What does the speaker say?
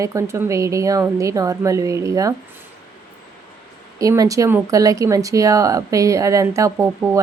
కొంచెం వేడిగా ఉంది, నార్మల్ వేడిగా. ఈ మంచిగా ముక్కలకి మంచిగా అదంతా పోపు.